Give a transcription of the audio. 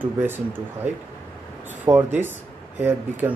Base into height. For this, here we can